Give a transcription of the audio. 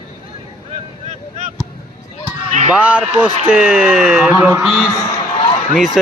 বার পোস্টে এবং মিস।